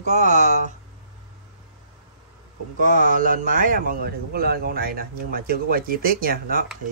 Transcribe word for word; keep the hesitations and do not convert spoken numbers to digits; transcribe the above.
Có cũng có lên máy á, mọi người, thì cũng có lên con này nè, nhưng mà chưa có quay chi tiết nha. Đó thì.